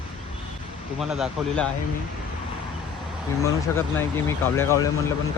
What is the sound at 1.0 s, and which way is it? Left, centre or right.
Speech, centre.